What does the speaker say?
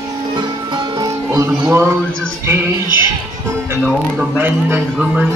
All the world's a stage, and all the men and women.